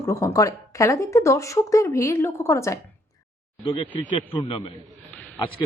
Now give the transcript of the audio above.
গ্রহণ করে। খেলা দেখতে দর্শকদের ভিড় লক্ষ্য করা যায়। উদ্যোগে ক্রিকেট টুর্নামেন্ট আজকে।